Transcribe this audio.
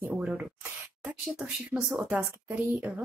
úrodu. Takže to všechno jsou otázky, které